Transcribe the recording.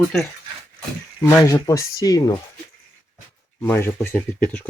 Бути майже постійно. Майже постійно підпиточку.